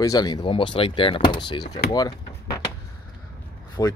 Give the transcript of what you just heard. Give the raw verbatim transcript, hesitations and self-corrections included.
Coisa linda. Vou mostrar a interna pra vocês aqui agora. Foi.